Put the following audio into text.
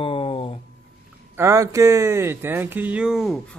Okay, thank you.